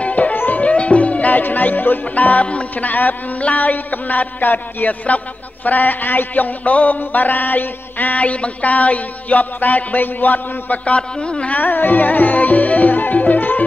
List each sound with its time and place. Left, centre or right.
0.0 s music: left
0.7 s music: left
1.4 s speech: left
11.0 s a man's voice: left
11.5 s music: left